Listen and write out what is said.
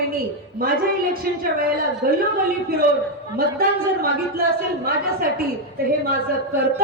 माझ्या इलेक्शनच्या वेळेला गल्लोगल्ली फिरवून मतदान जर मागितलं असेल माझ्यासाठी, तर हे माझं कर्तव्य.